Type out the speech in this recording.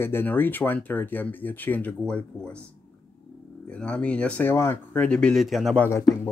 Then you reach 130 and you change the goalpost. You know what I mean? You say you want credibility and a bag of thing, but